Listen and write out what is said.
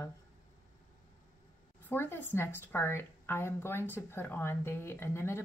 For this next part, I am going to put on the Inimitable.